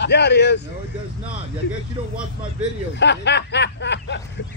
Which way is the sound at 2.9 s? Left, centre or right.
Left.